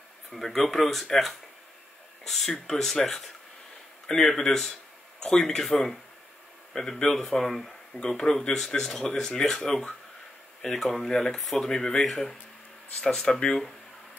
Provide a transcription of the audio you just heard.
Van de GoPro is echt super slecht. En nu heb je dus een goede microfoon met de beelden van een GoPro. Dus het is licht ook. En je kan, ja, lekker veel ermee bewegen. Het staat stabiel.